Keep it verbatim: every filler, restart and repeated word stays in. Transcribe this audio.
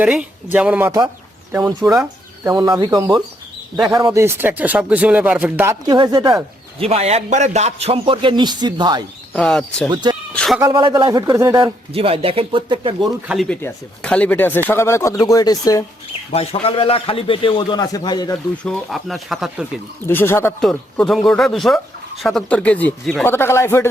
যেমন মাথা তেমন চূড়া তেমন নাভি কম্বল, দেখার মতো স্ট্রাকচার সবকিছু মিলে পারফেক্ট। দাঁত কি হয়েছে এটার? জি ভাই, একবারে দাঁত সম্পর্কে নিশ্চিত ভাই। আচ্ছা, বুঝছেন? সকালবেলায় তো লাইফ করেছেন এটার? জি ভাই, দেখেন প্রত্যেকটা গরু খালি পেটে আছে ভাই। খালি পেটে আছে। সকালবেলা কতটুকু ওয়েট এসছে? ভাই সকালবেলা খালি পেটে ওজন আছে ভাই এটা দুশো আপনার সাতাত্তর কেজি। দুশো সাতাত্তর। প্রথম গরুটা দুশো সাতাত্তর কেজি। জি ভাই। কত টাকা লাইফ ওয়েট?